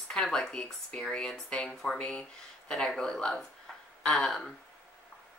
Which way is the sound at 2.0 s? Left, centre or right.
Left.